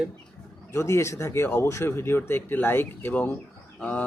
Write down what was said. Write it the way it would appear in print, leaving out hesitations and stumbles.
যদি এসে থাকে অবশ্যই ভিডিওতে একটি লাইক এবং